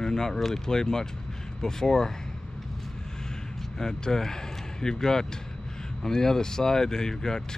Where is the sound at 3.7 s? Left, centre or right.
Centre.